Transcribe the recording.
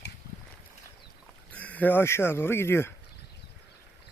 Aşağı doğru gidiyor.